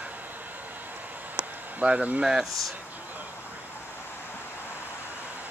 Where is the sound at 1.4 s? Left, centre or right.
Right.